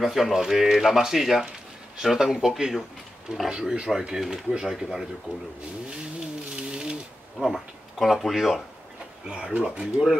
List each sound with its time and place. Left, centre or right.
0.0 s speech: centre
6.5 s sewing machine: centre
7.4 s speech: centre
9.6 s speech: centre